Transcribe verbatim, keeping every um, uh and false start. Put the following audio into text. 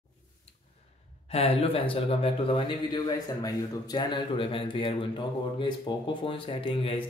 Hello friends, welcome back to the one new video guys and my YouTube channel. Today friends we are going to talk about guys Poco phone setting guys.